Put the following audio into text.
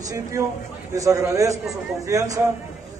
Municipio, les agradezco su confianza.